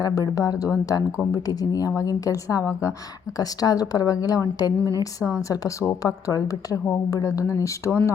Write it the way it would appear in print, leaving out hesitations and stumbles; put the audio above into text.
ಬಿಡಬಾರ್ದು ಅಂತ ಅಂದ್ಕೊಂಬಿಟ್ಟಿದ್ದೀನಿ. ಆವಾಗಿನ ಕೆಲಸ ಆವಾಗ ಕಷ್ಟ ಆದರೂ ಪರವಾಗಿಲ್ಲ, ಒಂದು 10 ಮಿನಿಟ್ಸ್ ಒಂದು ಸ್ವಲ್ಪ ಸೋಪ್ ಹಾಕಿ ತೊಳೆದ್ಬಿಟ್ರೆ ಹೋಗಿಬಿಡೋದು. ನಾನು ಇಷ್ಟೊಂದು.